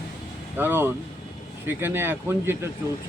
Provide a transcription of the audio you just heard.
কারণ সেখানে এখন যেটা চলছে।